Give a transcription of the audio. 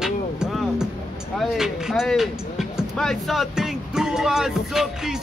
Aê, aê. Mas só tem duas opções.